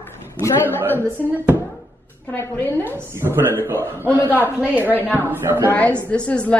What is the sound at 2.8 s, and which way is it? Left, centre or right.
Speech, right.